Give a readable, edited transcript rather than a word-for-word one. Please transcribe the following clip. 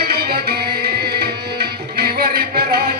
ಇವರಿಬ್ಬರ.